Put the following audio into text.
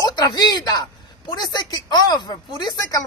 Outra vida. Por isso é que houve, por isso é que.